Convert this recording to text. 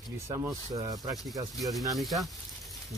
Utilizamos prácticas biodinámicas.